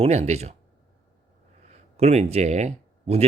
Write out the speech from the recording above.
돈이 안 되죠. 그러면 이제 문제.